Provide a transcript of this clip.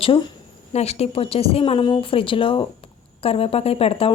Next tip వచ్చేసి మనము ఫ్రిడ్జ్లో కరివేపాకు అవి పెడతా.